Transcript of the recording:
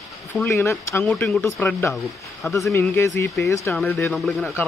Full ഇങ്ങനെ അങ്ങോട്ടും ഇങ്ങോട്ടും സ്പ്രെഡ് ആകും. അതേസമയം ഇൻ കേസ് ഈ പേസ്റ്റ് ആണെങ്കിൽ നമ്മളിങ്ങനെ.